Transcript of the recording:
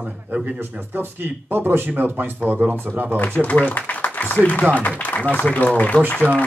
Eugeniusz Miastkowski. Poprosimy od Państwa o gorące brawa, o ciepłe przywitanie naszego gościa.